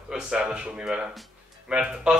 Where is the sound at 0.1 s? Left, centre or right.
Centre.